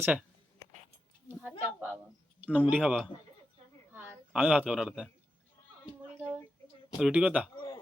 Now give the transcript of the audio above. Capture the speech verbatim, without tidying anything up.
আছে। ভাত চাপাবো। না মুড়ি খাবা? ভাত। আমি ভাত খাবো রাতে। মুড়ি খাবো। রুটি কথা।